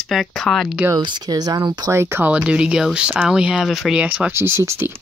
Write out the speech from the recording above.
Expect COD Ghost, because I don't play Call of Duty Ghosts. I only have it for the Xbox 360.